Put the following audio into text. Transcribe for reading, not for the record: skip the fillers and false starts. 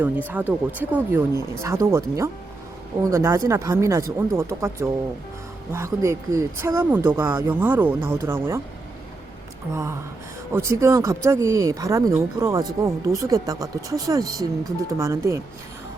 기온이 4도고 최고 기온이 4도거든요. 그러니까 낮이나 밤이나 지금 온도가 똑같죠. 와, 근데 그 체감 온도가 영하로 나오더라고요. 와, 지금 갑자기 바람이 너무 불어가지고 노숙했다가 또 철수하신 분들도 많은데.